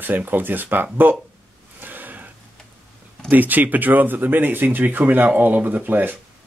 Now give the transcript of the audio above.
Same quality as Spark. But these cheaper drones at the minute seem to be coming out all over the place.